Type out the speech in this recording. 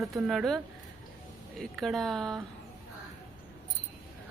ఆడుతున్నాడు ఇక్కడ.